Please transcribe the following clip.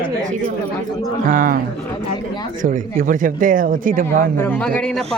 చూడు, ఇప్పుడు చెప్తే వచ్చి ఇటు బాగుంది.